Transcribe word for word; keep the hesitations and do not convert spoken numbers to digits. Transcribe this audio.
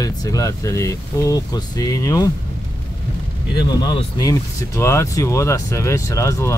Gledatelji u Kosinju. Idemo malo snimiti situaciju, voda se već razlila.